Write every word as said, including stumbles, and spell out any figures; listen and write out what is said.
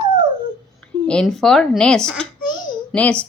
N for nest, nest.